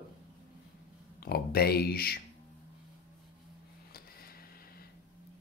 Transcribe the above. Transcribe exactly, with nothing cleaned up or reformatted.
or beige.